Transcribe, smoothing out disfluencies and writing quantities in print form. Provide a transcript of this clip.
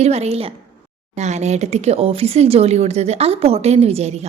പറയില്ല. നാനേട്ടത്തിക്ക് ഓഫീസിൽ ജോലി കൊടുത്തത് അത് പോട്ടെ എന്ന് വിചാരിക്കാം.